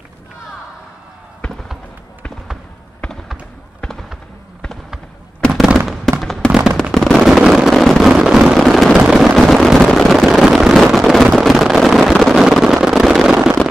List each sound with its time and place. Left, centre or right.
3.0 s basketball bounce: centre
5.5 s fireworks: centre
6.2 s fireworks: centre
8.5 s a sound: centre
8.9 s vehicle: centre
12.0 s a sound: centre